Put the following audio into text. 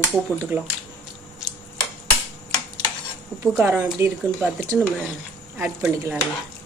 உப்பு போட்டுக்கலாம். உப்பு காரம் எப்படி இருக்குன்னு பார்த்துட்டு நம்ம ஆட் பண்ணிக்கலாம்.